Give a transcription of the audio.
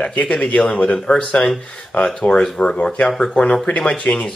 You could be dealing with an earth sign, Taurus, Virgo, or Capricorn, or pretty much any